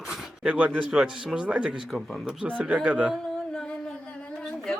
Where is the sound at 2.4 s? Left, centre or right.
Centre.